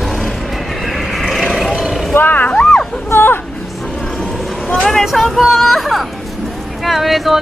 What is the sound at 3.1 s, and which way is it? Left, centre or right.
Music, left.